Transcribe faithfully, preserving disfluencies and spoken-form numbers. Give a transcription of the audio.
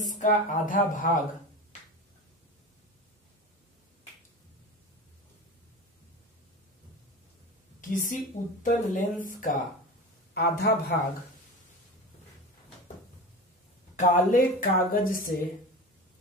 का आधा भाग किसी उत्तल लेंस का आधा भाग काले कागज से।